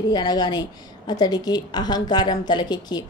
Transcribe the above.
అనగానే అతడికి అహంకారం తలకెక్కి.